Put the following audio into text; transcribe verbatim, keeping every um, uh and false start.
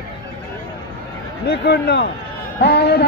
Likunno.